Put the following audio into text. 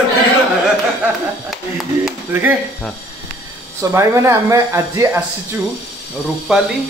ଦେଖେ। ସୋ ଭାଇମାନେ, ଆମେ ଆଜି ଆସିଛୁ ରୂପାଲି।